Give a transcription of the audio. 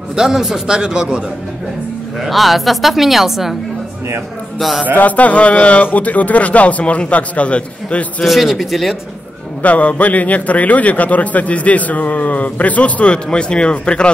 В данном составе 2 года. А, состав менялся? Нет. Да. Состав утверждался, можно так сказать. То есть, в течение 5 лет. Да, были некоторые люди, которые, кстати, здесь присутствуют. Мы с ними прекрасно.